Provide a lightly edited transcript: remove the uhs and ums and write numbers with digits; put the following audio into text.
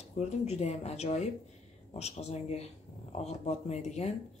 Ko'rdim, juda ham ajoyib, oshqozonga og'ir botmaydigan.